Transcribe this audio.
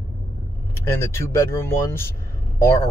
And the 2-bedroom ones are